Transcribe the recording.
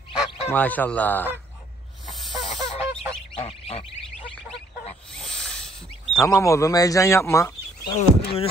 Maşallah. Tamam oğlum, heyecan yapma. Vallahi.